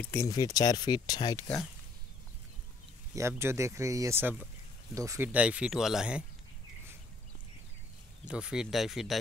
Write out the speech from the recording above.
3 feet 4 feet height का। ये आप जो देख रहे हैं ये सब 2 फीट 2.5 फीट वाला है, 2 feet 2.5 feet 2.5।